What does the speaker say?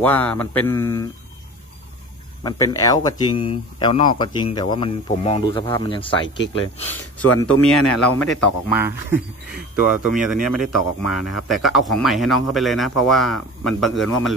ว่ามันเป็น L ก็จริง L นอกก็จริง แต่ว่ามันผมมองดูสภาพมันยังใสกิ๊กเลย ส่วนตัวเมียเนี่ยเราไม่ได้ตอกออกมา ตัวเมียตัวนี้ไม่ได้ตอกออกมานะครับ แต่ก็เอาของใหม่ให้น้องเขาไปเลยนะ เพราะว่ามันบังเอิญว่ามัน